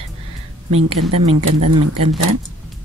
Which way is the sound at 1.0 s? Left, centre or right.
Right.